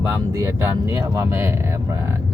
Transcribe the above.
বাম দিয়ে টার্ন নিয়ে বামে আমরা।